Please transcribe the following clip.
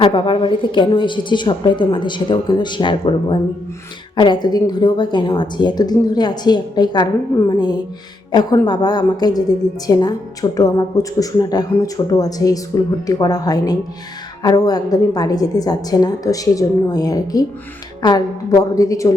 আর বাবার বাড়িতে কেন এসেছি সবটাই তোমাদের সাথেও কিন্তু শেয়ার করব আমি। আর এতদিন ধরেও বা কেন আছি, এতদিন ধরে আছি একটাই কারণ, মানে এখন বাবা আমাকে যেতে দিচ্ছে না। ছোট আমার পুচকু সোনাটা এখনও ছোটো আছে, স্কুল ভর্তি করা হয় নাই, আর ও একদমই বাড়ি যেতে চাচ্ছে না, তো সেই জন্য আর কি। আর বড় দিদি চলে।